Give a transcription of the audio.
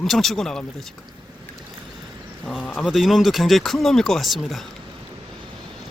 엄청 치고 나갑니다, 지금. 아마도 이놈도 굉장히 큰 놈일 것 같습니다.